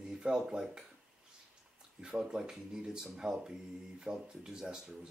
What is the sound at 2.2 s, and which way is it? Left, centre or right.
Speech, centre.